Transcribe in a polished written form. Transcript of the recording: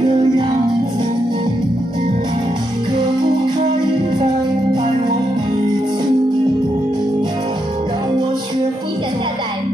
个样子，可不可以再爱我一次？让我学会。你想下载。